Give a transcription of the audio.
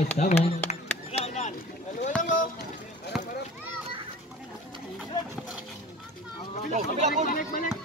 Tama.